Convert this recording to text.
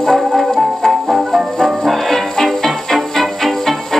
(no speech)